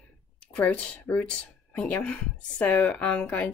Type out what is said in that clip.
Growth roots. Yeah. So I'm going